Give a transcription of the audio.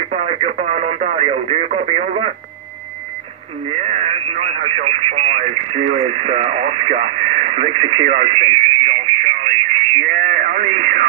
5 Japan, Ontario. Do you copy, over? Yeah, 9 Hotel 5, Juliet Oscar, Victor Kilo 6, Golf Charlie. Yeah, only